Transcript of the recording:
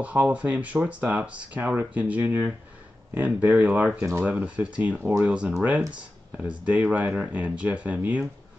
Hall of Fame shortstops, Cal Ripken Jr. and Barry Larkin, 11 of 15 Orioles and Reds. That is Dayrider and Jeff MU.